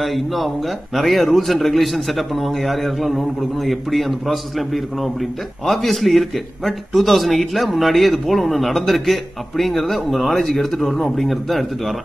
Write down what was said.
இன்னும் அவங்க நிறைய rules and regulation setup பண்ணுவாங்க, யார் யாருக்கெல்லாம் லோன் கொடுக்கணும், எப்படி அந்த ப்ராசஸ்ல எப்படி இருக்கணும் அப்படின்ட்டு ஆப்வியஸ்லி இருக்கு. பட் 2008ல முன்னாடியே இது போல ஒண்ணு நடந்திருக்கு அப்படிங்கறத உங்க நாலேஜுக்கு எடுத்துட்டு வரணும் அப்படிங்கறத தான் எடுத்துட்டு வரேன்.